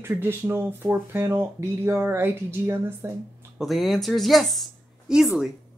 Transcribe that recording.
Traditional 4-panel DDR ITG on this thing? Well, the answer is yes! Easily!